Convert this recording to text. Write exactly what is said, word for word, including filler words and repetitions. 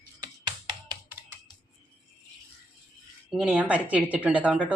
ഇങ്ങനെ ഞാൻ പരത്തിയെടുത്തിട്ടുണ്ട്. കൗണ്ടർ.